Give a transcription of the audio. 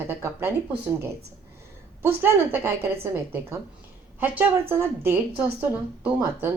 एखाद्या कपड्याने पुसून घ्यायचं. पुसल्यानंतर काय करायचं माहिती आहे का, ह्याच्यावरचा ना देठ जो असतो ना तो मात्र.